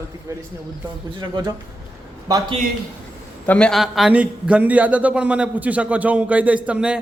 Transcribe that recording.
ગલતી queries ને બધું તમે પૂછી શકો છો. બાકી તમે આની ગંદી આદતો પણ મને પૂછી શકો છો, હું કહી દઈશ તમને.